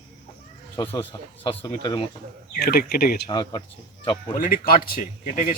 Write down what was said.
600-700 মিটারের মতো। কেটে কেটে গেছে। হ্যাঁ, কাটছে, চাপ পড়ছে। অলরেডি কাটছে, কেটে গেছে।